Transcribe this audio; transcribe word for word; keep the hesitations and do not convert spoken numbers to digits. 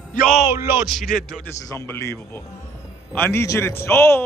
Yo, Lord, she did do it. This is unbelievable. I need you to... Oh!